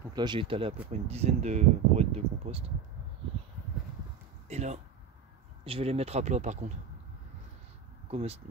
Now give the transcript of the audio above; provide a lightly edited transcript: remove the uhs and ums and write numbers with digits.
Donc là j'ai étalé à peu près une dizaine de brouettes de compost. Et là, je vais les mettre à plat par contre. Comme